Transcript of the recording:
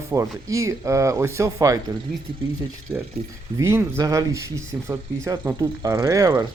Форда. І ось о Fighter 254. Він взагалі 6750, але тут реверс.